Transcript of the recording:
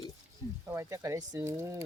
เพราะว่าเจ้าก็ได้ซื้อ